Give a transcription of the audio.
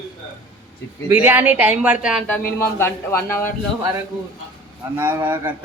Biryani time పడుతుంది అంట, minimum గంట, 1 అవర్లో వరకు. 1 అవర్.